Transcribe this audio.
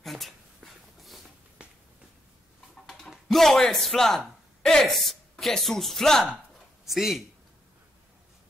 No es flan, es Jesús Flan. Sí.